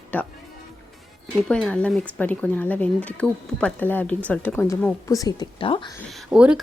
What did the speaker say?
இப்போ இதை நல்லா மிக்ஸ் பண்ணி கொஞ்சம் நல்லா வெந்திருக்கு. உப்பு பத்தலை அப்படின்னு சொல்லிட்டு கொஞ்சமாக உப்பு சேர்த்துக்கிட்டா. ஒரு